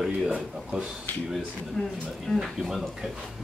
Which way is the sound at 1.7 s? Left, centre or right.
Centre.